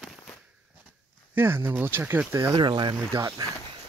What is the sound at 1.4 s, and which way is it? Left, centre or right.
Speech, right.